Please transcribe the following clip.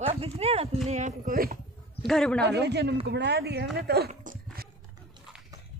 वापस नहीं आना तुमने यहाँ पे कोई। घर बना लो। अगले जन्म को बना दिया हमने तो।